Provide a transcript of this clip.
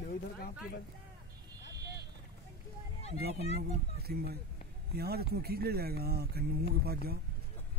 इधर कहाँ के बाद जाओ कन्नों को वसीम भाई, यहाँ से तुम्हें खींच ले जाएगा। हाँ कन्नू मुंह के पास जाओ।